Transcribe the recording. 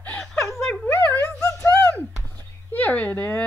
I was like, where is the 10? Here it